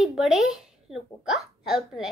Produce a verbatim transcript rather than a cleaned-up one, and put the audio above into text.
बड़े लोगों का हेल्प ले।